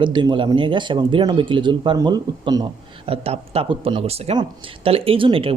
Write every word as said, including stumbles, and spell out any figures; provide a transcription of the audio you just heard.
দুই মোল ammonia gas এবং বিরানব্বই কিলো জুল পার মোল উৎপন্ন তাপ তাপ উৎপন্ন করছে, কেমন? তাহলে এই জন্য এটা।